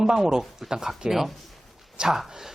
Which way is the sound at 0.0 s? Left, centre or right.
Centre.